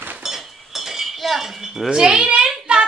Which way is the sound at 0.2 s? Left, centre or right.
Centre.